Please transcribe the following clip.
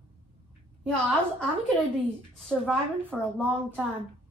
You know, I'm gonna be surviving for a long time.